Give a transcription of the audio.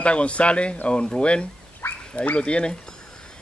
González, a don Rubén, ahí lo tiene.